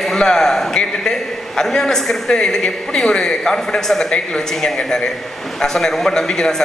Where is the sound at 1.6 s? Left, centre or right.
Centre.